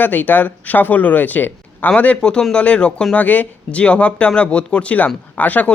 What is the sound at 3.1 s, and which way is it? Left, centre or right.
Speech, left.